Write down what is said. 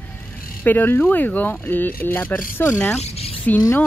Pero luego la persona, si no